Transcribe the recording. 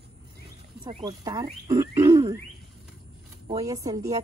Vamos a cortar. Hoy es el día.